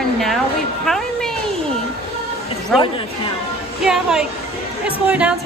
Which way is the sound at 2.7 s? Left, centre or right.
Centre.